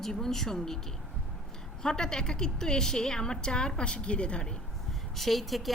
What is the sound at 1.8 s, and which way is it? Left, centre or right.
A woman's voice, centre.